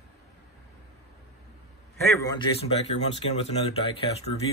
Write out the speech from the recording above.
Hey everyone, Jason back here once again with another diecast review.